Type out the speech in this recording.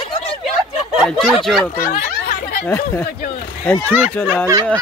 El chucho con... El chucho la salió.